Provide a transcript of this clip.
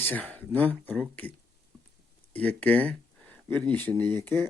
На роки. Яке, верніше, не яке,